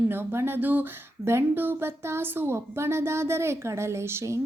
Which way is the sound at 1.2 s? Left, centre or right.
Right.